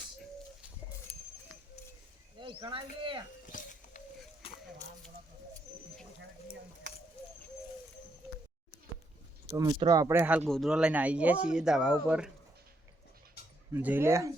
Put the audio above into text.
તો મિત્રો, આપણે હાલ ગોદરો લઈને આવી ગયા છીએ ધાબા ઉપર. જોઈ લે.